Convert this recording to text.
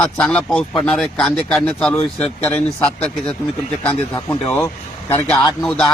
चांगला पाऊस पडणार आहे. कांदे काढणे चालू आहे. शेतकऱ्यांनी 7 तारखेच्या तुम्ही तुमचे कांदे झाकून ठेवा, कारण की 8, 9, 10.